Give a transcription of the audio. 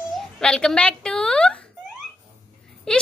Welcome back to.